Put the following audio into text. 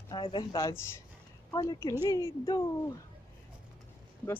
Ah, é verdade. Olha que lindo!